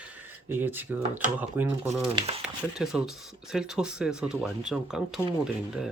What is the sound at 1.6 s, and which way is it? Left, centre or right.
Speech, centre.